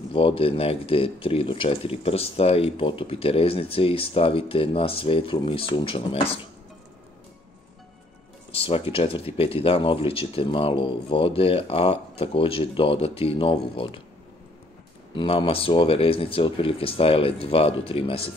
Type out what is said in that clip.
Vode negde 3 do 4 prsta i potopite reznice i stavite na svetlo i sunčano mesto. Svaki četvrti, peti dan odlićete malo vode, a takođe dodati novu vodu. Nama su ove reznice otprilike stajale 2 do 3 meseca.